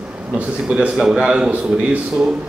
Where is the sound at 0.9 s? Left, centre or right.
Centre.